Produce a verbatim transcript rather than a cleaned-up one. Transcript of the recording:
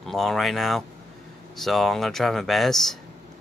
long right now. So I'm gonna try my best.